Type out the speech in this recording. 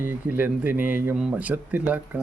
ിലെന്തിനേയും വശത്തിലാക്കാൻ.